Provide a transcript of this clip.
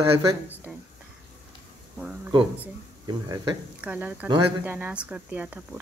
High five. Go. Give me high five. Colour का तो सत्यानाश कर दिया था पूरा।